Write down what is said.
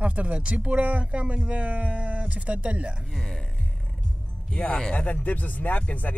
After the τσίπουρα, coming the τσιφτετέλια. Yeah. Yeah, and then Dibs' napkins that